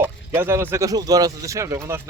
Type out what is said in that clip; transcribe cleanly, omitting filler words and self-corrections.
Я зараз закажу в два рази дешевле, вона ж.